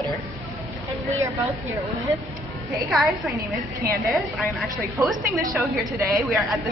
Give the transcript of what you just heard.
And we are both here with... Hey guys, my name is Candace. I am actually hosting the show here today. We are at the